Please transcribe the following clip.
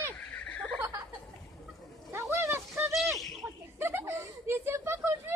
La roue elle va se crever. Il sait pas conduire.